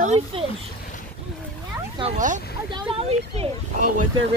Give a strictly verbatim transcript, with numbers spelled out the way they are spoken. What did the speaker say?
Jellyfish. You saw what? A jellyfish. Oh, was there?